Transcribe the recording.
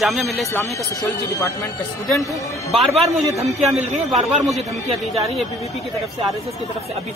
जामिया मिल्लिया इस्लामिया का sociology department का student हूँ। बार बार मुझे धमकियां मिल रही हैं, बार बार मुझे धमकियां दी जा रही है एबीवीपी की तरफ से, आरएसएस की तरफ से। अभी।